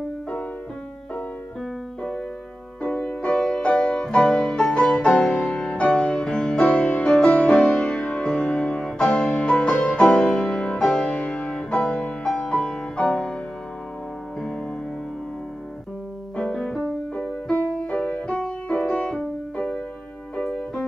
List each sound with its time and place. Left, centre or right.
2.8 s music: centre
6.6 s music: left; by 9.4 s centre
9.4 s music: centre
16.5 s music: centre
17.1 s music: left